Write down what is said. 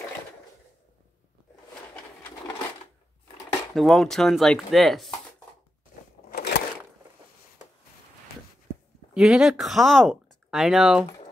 The world turns like this. You hit a cart. I know.